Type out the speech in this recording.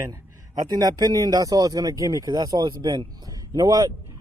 I think that pinion, that's all it's gonna give me, because that's all it's been. You know what?